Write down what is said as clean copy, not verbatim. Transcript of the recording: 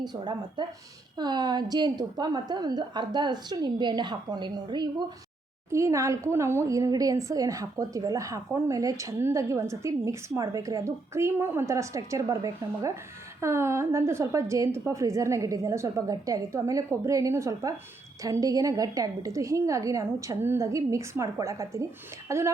Soda ಮತ್ತು ಜೇನುತುಪ್ಪ ಮತ್ತು ಒಂದು ಅರ್ಧದಷ್ಟು ನಿಂಬೆಹಣ್ಣು ಹಾಕ್ಕೊಂಡೀನಿ ನೋಡಿರಿ. ಇವು ಈ ನಾಲ್ಕು ನಾವು ಇಂಗ್ರೀಡಿಯೆಂಟ್ಸ್ ಏನು ಹಾಕ್ಕೋತೀವಲ್ಲ, ಹಾಕೊಂಡ್ಮೇಲೆ ಚೆಂದಾಗಿ ಒಂದು ಸತಿ ಮಿಕ್ಸ್ ಮಾಡ್ಬೇಕು ರೀ. ಅದು ಕ್ರೀಮ್ ಒಂಥರ ಸ್ಟ್ರಕ್ಚರ್ ಬರ್ಬೇಕು ನಮಗೆ. ನಂದು ಸ್ವಲ್ಪ ಜೇನುತುಪ್ಪ ಫ್ರೀಝರ್ನಾಗ ಇಟ್ಟಿದ್ನಲ್ಲ, ಸ್ವಲ್ಪ ಗಟ್ಟಿ ಆಗಿತ್ತು. ಆಮೇಲೆ ಕೊಬ್ಬರಿ ಎಣ್ಣೆನೂ ಸ್ವಲ್ಪ ಥಂಡಿಗೇನೆ ಗಟ್ಟಿ ಆಗಿಬಿಟ್ಟಿತ್ತು. ಹೀಗಾಗಿ ನಾನು ಚೆಂದಾಗಿ ಮಿಕ್ಸ್ ಮಾಡ್ಕೊಳಕತ್ತೀನಿ. ಅದು ನಾವು.